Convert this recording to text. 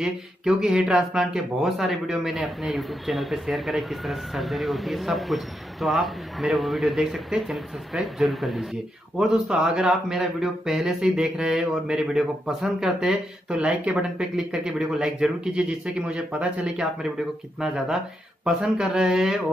क्योंकि hair transplant के बहुत सारे वीडियो मैंने अपने यूट्यूब चैनल पे शेयर करे, किस तरह से सर्जरी होती है सब कुछ, तो आप मेरे वो वीडियो देख सकते हैं। चैनल को सब्सक्राइब जरूर कर लीजिए। और दोस्तों अगर आप मेरा वीडियो पहले से ही देख रहे हैं और मेरे वीडियो को पसंद करते हैं तो लाइक के बटन पर क्लिक करके वीडियो को लाइक जरूर कीजिए, जिससे कि मुझे पता चले कि आप मेरे वीडियो को कितना ज़्यादा पसंद कर रहे हैं।